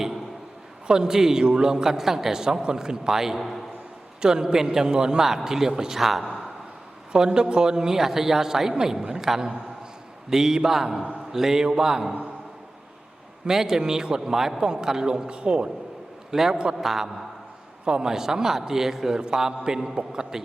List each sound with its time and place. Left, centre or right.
0.9 s a man's voice: centre
4.2 s a man's voice: centre
6.0 s a man's voice: centre
7.1 s a man's voice: centre
13.4 s a man's voice: centre
16.3 s a man's voice: centre
17.8 s a man's voice: centre